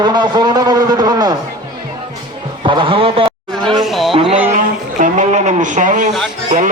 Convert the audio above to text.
మొదలు పెట్టుకున్నాం. 16వ మిమ్మల్ని స్వామి.